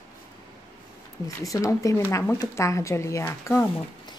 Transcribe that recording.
Isso, e se eu não terminar muito tarde ali a cama,